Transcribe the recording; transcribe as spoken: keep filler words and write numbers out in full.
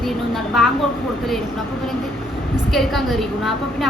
Bank കൊടുക്കലായിരിക്കണം. അപ്പോൾ പിന്നെ എന്ത് നിസ്കരിക്കാൻ കയറിയിരിക്കണം. അപ്പോൾ പിന്നെ.